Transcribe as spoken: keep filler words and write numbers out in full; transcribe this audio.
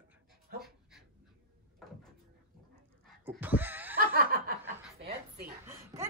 Fancy. Good.